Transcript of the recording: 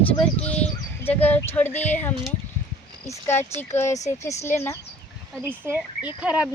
Inch भर की जगह छोड़ दी है हमने, इसका चीक ऐसे फिसले ना और इससे ये खराब।